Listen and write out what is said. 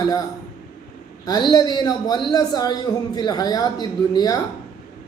അല്ലദീന ളല്ല സഅയുഹും ഫിൽ ഹയാത്തി ദുനിയ.